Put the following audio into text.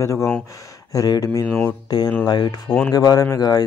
चुका हूँ Redmi Note 10 Lite phone के बारे में गाइस।